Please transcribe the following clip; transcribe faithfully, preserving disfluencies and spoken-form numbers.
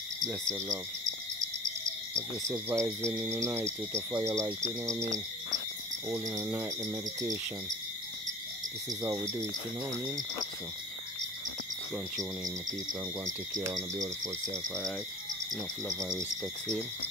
Blessed love. As we survive in the night with the firelight, you know what I mean? Holding a nightly meditation. This is how we do it, you know what I mean? So, go and tune in, my people, and go and take care of the beautiful self, alright? Enough love and respect, see?